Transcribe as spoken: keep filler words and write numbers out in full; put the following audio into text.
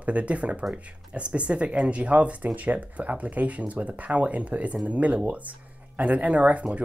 With a different approach, a specific energy harvesting chip for applications where the power input is in the milliwatts, and an N R F module.